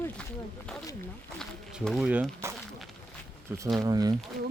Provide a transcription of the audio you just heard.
저 위에 주차장이.